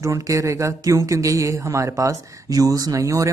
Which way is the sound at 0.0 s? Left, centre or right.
Right.